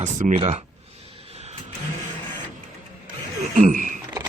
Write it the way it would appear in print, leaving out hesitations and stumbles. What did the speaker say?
같습니다.